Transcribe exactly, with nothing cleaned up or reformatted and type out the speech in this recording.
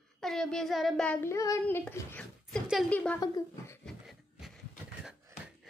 अरे अब ये सारे बैग ले और निकल से जल्दी भाग।